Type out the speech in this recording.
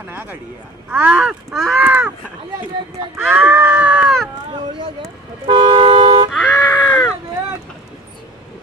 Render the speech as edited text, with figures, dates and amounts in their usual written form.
नया गाड़ी है यार।